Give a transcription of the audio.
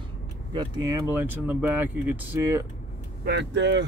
Got the ambulance in the back, you could see it back there.